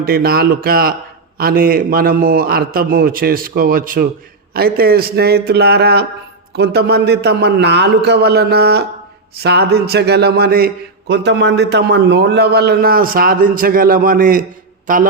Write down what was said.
నాలుక అని మనము అర్థము చేసుకోవచ్చు. అయితే స్నేహితులారా, కొంతమంది తమ నాలుక వలన సాధించగలమని, కొంతమంది తమ నోళ్ళ వలన సాధించగలమని తల.